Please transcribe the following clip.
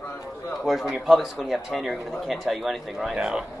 Whereas when you're public school and you have tenure, they can't tell you anything, right? Yeah.